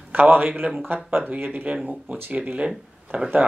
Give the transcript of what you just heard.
খাওয়া হয়ে গেলে মুখ হাত পা ধুইয়ে দিলেন, মুখ মুছিয়ে দিলেন, তারপর তার।